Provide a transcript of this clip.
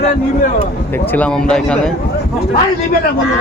দেখছিলাম আমরা এখানে।